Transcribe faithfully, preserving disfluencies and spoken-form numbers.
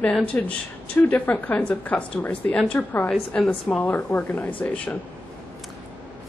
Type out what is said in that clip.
Advantage two different kinds of customers, the enterprise and the smaller organization.